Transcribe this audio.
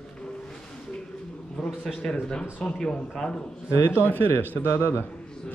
Vă rog să ștergeți dacă sunt eu în cadru. Ei, Doamne ferește, da, da, da.